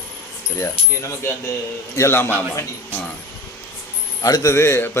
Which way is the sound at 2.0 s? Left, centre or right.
Left.